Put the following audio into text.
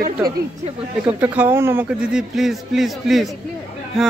একটা খাওয়াও না আমাকে দিদি, please please please. হ্যাঁ।